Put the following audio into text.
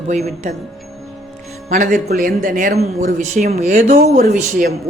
போய்விட்டது. மனதிற்குள் எந்த நேரமும் ஒரு விஷயம், ஏதோ ஒரு விஷயம்.